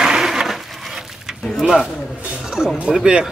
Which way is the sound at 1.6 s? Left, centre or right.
Centre.